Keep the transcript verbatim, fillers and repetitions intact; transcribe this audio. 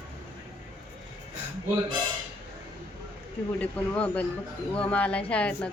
पिहुडे पण मोबाईल बघते. व मला शाळेत.